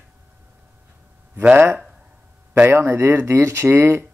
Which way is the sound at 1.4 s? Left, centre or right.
Right.